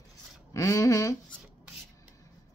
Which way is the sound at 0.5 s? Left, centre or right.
Left.